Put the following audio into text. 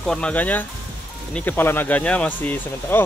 Ekor naganya, ini kepala naganya masih sementara. Oh,